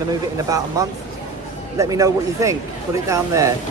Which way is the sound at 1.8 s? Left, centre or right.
Centre.